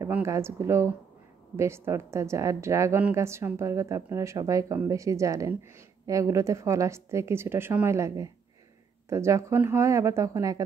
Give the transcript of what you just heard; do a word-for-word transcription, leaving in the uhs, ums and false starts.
এবং গাছগুলো বেশ তরতাজা। আর ড্রাগন গাছ সম্পর্কে তো আপনারা সবাই কম বেশি জানেন, এগুলোতে ফল আসতে কিছুটা সময় লাগে। তো যখন হয় আবার তখন একা।